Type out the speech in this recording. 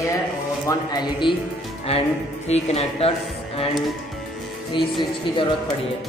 है और 1 LED and 3 connectors and 3 switch की ज़रूरत पड़ी है।